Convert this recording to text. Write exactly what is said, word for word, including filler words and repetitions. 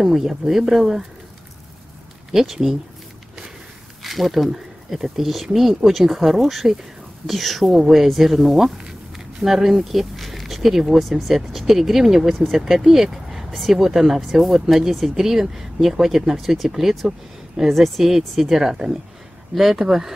Поэтому я выбрала ячмень. Вот он, этот ячмень, очень хороший, дешевое зерно на рынке. четыре восемьдесят, четыре гривни восемьдесят копеек всего-то навсего. Вот на десять гривен мне хватит на всю теплицу засеять сидератами. Для этого